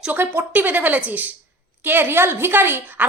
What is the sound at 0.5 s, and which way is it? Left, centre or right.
Speech, right.